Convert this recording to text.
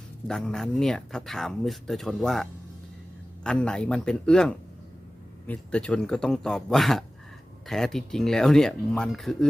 ดังนั้นเนี่ยถ้าถามมิสเตอร์ชนว่า อันไหนมันเป็นเอื้อง มิสเตอร์ชนก็ต้องตอบว่า แท้ที่จริงแล้วเนี่ยมันคือเอื้อง